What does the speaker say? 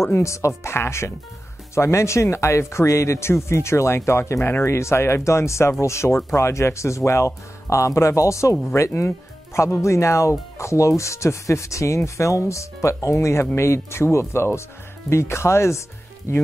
Importance of passion. So I mentioned I've created 2 feature-length documentaries. I've done several short projects as well, but I've also written probably now close to 15 films, but only have made 2 of those because you